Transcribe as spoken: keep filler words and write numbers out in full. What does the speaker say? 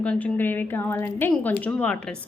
కొంచెం గ్రేవీ కావాలంటే ఇంకొంచెం వాటర్.